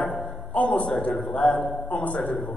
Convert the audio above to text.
Almost identical ad, almost identical.